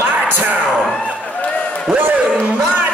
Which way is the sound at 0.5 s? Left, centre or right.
Right.